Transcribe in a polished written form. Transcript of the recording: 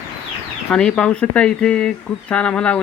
आणि पाहू शकता, इथे खूप छान आम्हाला.